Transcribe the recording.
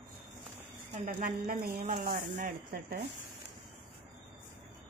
കണ്ടോ, നല്ല നീളമുള്ള ഒരെണ്ണം എടുത്തിട്ട്.